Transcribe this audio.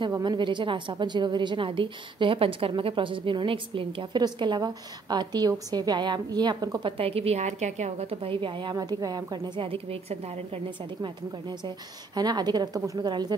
वमन, विरेचन, आस्थापन, शिरोविरेचन आदि जो है पंचकर्मा के प्रोसेस भी उन्होंने एक्सप्लेन किया। फिर उसके अलावा अति योग से व्यायाम, ये अपन को पता है कि विहार क्या क्या होगा, तो भाई व्यायाम, अधिक व्यायाम करने से, अधिक वेग संधारण करने से, अधिक मैथुन करने से, है ना, अधिक रक्तपोषण कराने से।